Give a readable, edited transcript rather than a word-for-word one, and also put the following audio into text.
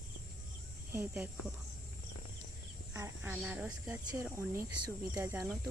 এই দেখো, আর আনারস গাছের অনেক সুবিধা জানো তো।